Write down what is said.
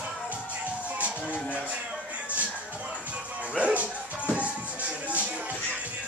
Already?